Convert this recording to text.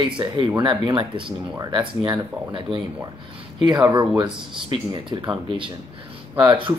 That, hey, we're not being like this anymore. That's Neanderthal. We're not doing it anymore. He, however, was speaking it to the congregation. True.